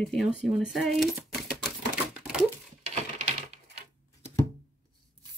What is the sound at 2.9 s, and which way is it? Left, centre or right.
Typewriter, right.